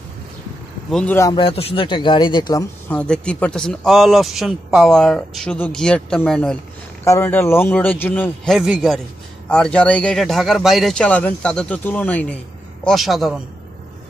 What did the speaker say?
বন্ধুরা, আমরা এত সুন্দর একটা গাড়ি দেখলাম, দেখতেই পারতেছেন অল অপশন পাওয়ার, শুধু গিয়ারটা ম্যানুয়াল, কারণ এটা লং রোডের জন্য হেভি গাড়ি। আর যারা এই গাড়িটা ঢাকার বাইরে চালাবেন তাদের তো তুলনাই নেই, অসাধারণ।